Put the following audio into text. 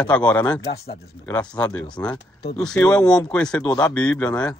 Agora, né? Graças a Deus, meu. Graças a Deus, né? O senhor é um homem conhecedor da Bíblia, né?